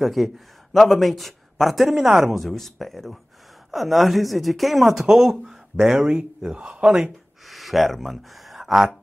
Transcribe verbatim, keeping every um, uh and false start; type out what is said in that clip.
Aqui, novamente, para terminarmos, eu espero, análise de quem matou Barry Honey Sherman. A